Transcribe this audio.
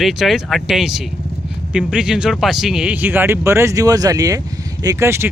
4388, Pimpri Chinchwad passing आहे. ही गाडी बरेच दिवस झाली आहे एकाच ठिकाणी.